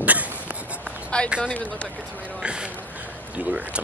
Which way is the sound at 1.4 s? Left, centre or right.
Centre.